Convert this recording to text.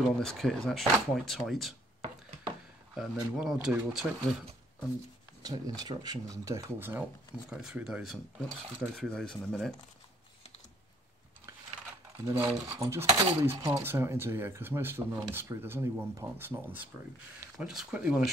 On this kit is actually quite tight. And then what I'll do, we'll take the instructions and decals out. We'll go through those and we'll go through those in a minute. And then I'll just pull these parts out into here because most of them are on sprue. There's only one part that's not on sprue. I just quickly want to